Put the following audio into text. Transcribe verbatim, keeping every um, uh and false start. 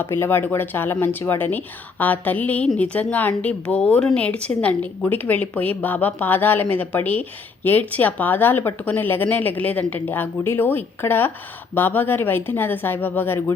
పిల్లవాడు కూడా చాలా మంచివాడని. ఆ తల్లి నిజంగా అండి బోరుని ఏడ్చిందండి. గుడికి వెళ్ళిపోయి బాబా పాదాల మీద పడి ఏడ్చి ఆ పాదాలు పట్టుకొని లెగనే లెగలేదంటండి. ఆ గుడిలో ఇక్కడ బాబాగారి వైద్యనాథ సాయిబాబా గారి గుడి.